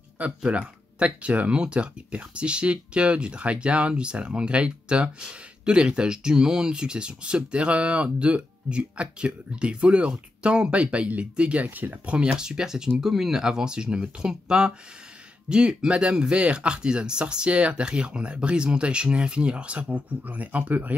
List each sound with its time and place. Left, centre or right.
0.4 s speech: right
11.7 s speech: right
12.2 s speech: centre; by 20.9 s right